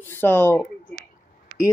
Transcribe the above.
So